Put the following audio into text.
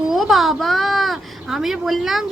ও বাবা, আমি যে বললাম।